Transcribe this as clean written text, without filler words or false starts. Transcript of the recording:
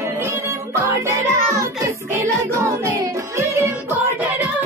Cream powder कसके लगो मैं, क्रीम पाउडर।